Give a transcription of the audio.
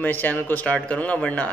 मैं इस चैनल को स्टार्ट करूँगा, वरना।